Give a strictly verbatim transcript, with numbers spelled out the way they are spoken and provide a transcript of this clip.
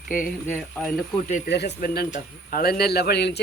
Okay, എന്റെ കൂട്ടുകാരത്തിലെ ഹസ്ബൻഡാണ് കേട്ടോ. ആളെന്നെ എല്ലാ പണികളും.